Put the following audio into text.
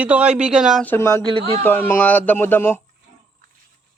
Dito kaibigan ha, sa mga gilid dito, ang mga damo-damo.